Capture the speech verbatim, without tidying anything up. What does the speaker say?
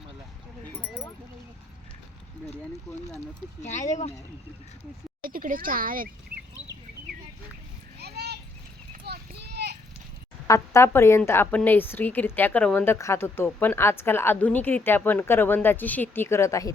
घरी आणि कोण जाणार? तिकडे चार आहेत. आत्तापर्यंत आपण नैसर्गिकरित्या करवंद खात होतो, पण आजकाल आधुनिकरित्या पण करवंदाची शेती करत आहेत.